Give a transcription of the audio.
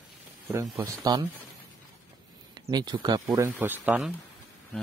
Puring Boston. Ini juga puring Boston.